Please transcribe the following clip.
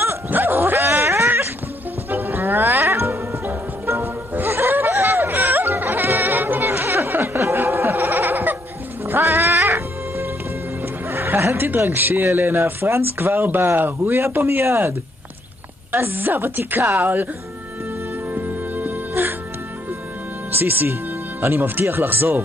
אל תתרגשי, אלנה, פרנץ כבר בא, הוא יהיה פה מיד. עזוב אותי, קרל. סיסי, אני מבטיח לחזור.